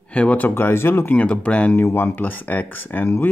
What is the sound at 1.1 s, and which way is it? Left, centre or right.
Speech, centre.